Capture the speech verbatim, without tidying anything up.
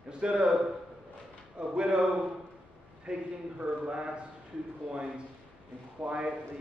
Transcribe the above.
Instead of a widow taking her last two coins and quietly